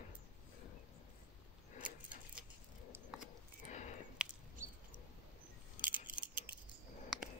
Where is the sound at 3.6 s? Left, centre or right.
Left.